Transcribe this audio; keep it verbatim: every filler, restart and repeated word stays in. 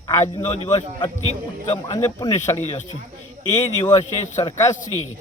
આજનો દિવસ અતિ ઉત્તમ અને પુણ્યશાળી દિવસ છે. એ દિવસે સરકારશ્રીએ.